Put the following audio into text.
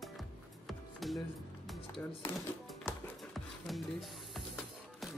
So let's just also open this.